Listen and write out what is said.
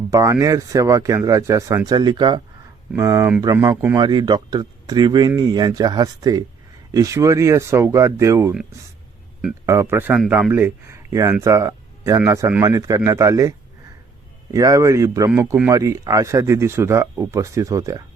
बाणेर सेवा केंद्राच्या संचालिका ब्रह्माकुमारी डॉक्टर त्रिवेणी यांच्या हस्ते ईश्वरीय सौगात देऊन प्रशांत दामले यांना सन्मानित करण्यात आले. यावेळी ब्रह्मकुमारी आशा दिदी सुद्धा उपस्थित होत्या.